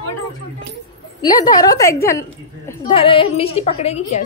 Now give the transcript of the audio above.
ले धरो तो एक झन धरे, मिष्टी पकड़ेगी क्या?